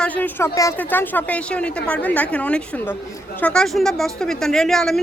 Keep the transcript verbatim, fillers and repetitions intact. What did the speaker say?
সরাসরি শপে আসতে চান, শপে এসেও নিতে পারবেন। দেখেন, অনেক সুন্দর। সকাল সন্ধ্যা বস্ত্রবিতান, রেলওয়ে আলামিন।